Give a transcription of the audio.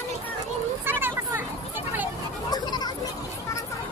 Sana tayo.